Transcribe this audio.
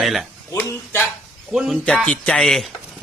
แหละ คุณจะ คุณจะจิตใจ